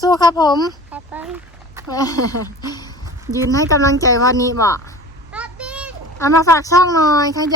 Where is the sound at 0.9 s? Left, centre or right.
Centre.